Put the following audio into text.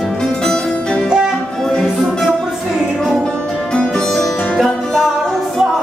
É por isso que eu prefiro cantar o.